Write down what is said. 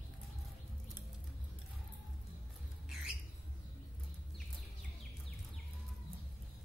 (no speech)